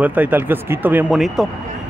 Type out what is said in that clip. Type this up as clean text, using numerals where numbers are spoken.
Ahí está el kiosquito bien bonito.